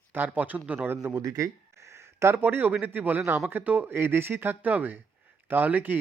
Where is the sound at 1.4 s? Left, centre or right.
Right.